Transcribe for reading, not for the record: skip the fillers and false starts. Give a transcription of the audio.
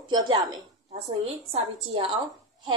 ပြောပြမယ်။ဒါဆိုရင်စပြီးကြည့်ရအောင်။